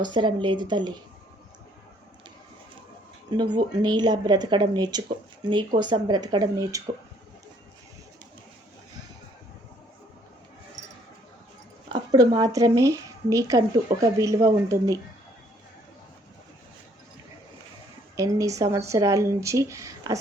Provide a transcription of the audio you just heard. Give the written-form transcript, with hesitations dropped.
అవసరం లేదు తల్లి. నువ్వు నీలా బ్రతకడం నేర్చుకో, నీకోసం బ్రతకడం నేర్చుకో. అప్పుడు మాత్రమే నీకంటూ ఒక విలువ ఉంటుంది. ఎన్ని సంవత్సరాల నుంచి.